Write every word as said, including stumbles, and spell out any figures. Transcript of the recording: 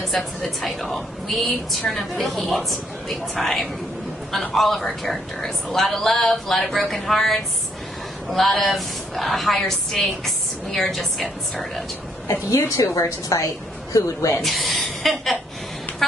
Lives up to the title. We turn up the heat big time on all of our characters. A lot of love, a lot of broken hearts, a lot of uh, higher stakes. We are just getting started. If you two were to fight, who would win?